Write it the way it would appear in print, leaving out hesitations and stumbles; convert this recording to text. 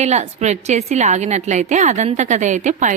ఇలా స్ప్రెడ్ చేసి లాగినట్లయితే అదంతకదే అయితే పై.